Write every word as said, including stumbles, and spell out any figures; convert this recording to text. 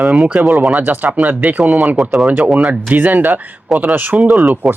আমি মুখে বলবো না, জাস্ট আপনারা দেখে অনুমান করতে পারবেন যে ওনার ডিজাইনটা কতটা সুন্দর লুক করছে।